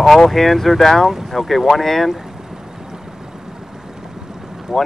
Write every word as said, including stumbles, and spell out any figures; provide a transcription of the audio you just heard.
All hands are down. Okay, one hand. One.